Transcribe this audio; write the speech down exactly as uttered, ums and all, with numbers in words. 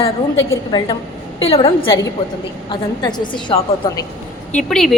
Room దగ్గరికి వెళ్ళడం, పిలవడం జరిగిపోతుంది. అదంతా చూసి షాక్ అవుతుంది. ఇప్పుడు ఈ.